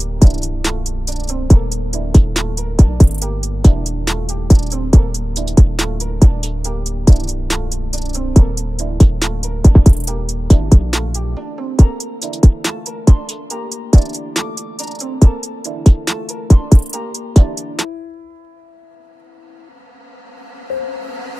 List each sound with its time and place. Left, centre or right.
0.0 s music: centre